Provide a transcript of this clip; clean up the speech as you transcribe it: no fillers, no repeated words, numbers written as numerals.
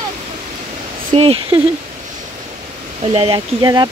Sí. O la de aquí ya da.